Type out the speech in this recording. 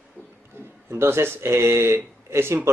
Entonces, es importante.